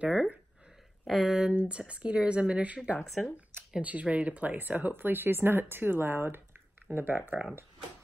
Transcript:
And Skeeter is a miniature dachshund, and she's ready to play. So hopefully she's not too loud in the background.